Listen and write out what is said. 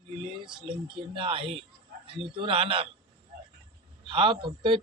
निलेश लंकेंना आहे आणि तो राहणार. हा फक्त.